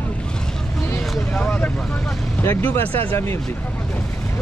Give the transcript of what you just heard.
یک دو بسته از همین بدی.